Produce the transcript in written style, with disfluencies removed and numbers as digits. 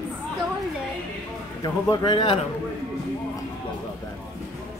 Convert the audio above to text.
Start it. Don't look right at him. About that.